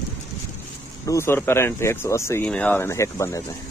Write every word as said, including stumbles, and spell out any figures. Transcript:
दो सौ रुपये रेंट एक सौ अस्सी में आवे एक बंदे ते।